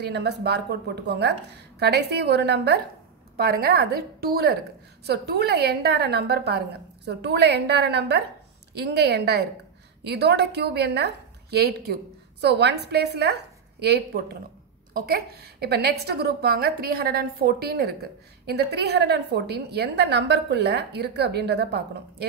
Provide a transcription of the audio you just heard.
3 numbers barcode போட்டுக்கோங்க. கடைசி ஒரு நம்பர் பாருங்க, அது 2ல இருக்கு. ஸோ 2ல எண்டார நம்பர் பாருங்க. ஸோ 2ல எண்டார நம்பர் இங்கே எண்டாயிருக்கு. இதோட கியூப் என்ன? 8 cube. So once பிளேஸில் 8 போட்டுறணும். ஓகே, இப்போ நெக்ஸ்ட் குரூப் வாங்க. 314 இருக்கு. இந்த 314 எந்த நம்பருக்குள்ள இருக்கு அப்படின்றத பார்க்கணும்.